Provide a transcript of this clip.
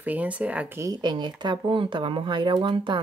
Fíjense, aquí en esta punta vamos a ir aguantando.